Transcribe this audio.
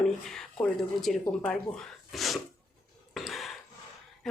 আমি করে দেবো যেরকম পারবো।